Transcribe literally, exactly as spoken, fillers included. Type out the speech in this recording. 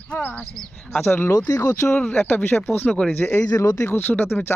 হ্যাঁ, আছে। আচ্ছা, লতি কচুর একটা বিষয় প্রশ্ন করি যে এই যে লতি কচুটা তুমি।